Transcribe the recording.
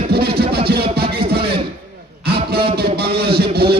প্রতিষ্ঠাতা ছিল পাকিস্তানের, আপনারা তো বাংলাদেশে বলে।